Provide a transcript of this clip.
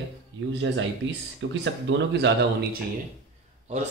Used as eyepiece, क्योंकि सब दोनों की ज़्यादा होनी चाहिए। और।